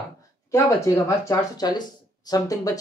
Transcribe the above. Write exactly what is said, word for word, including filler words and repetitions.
क्या बचेगा हमारा, चार सौ चालीस समथिंग बचेगा।